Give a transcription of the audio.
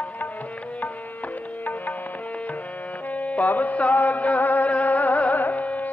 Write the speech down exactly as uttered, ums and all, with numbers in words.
بھو ساگر۔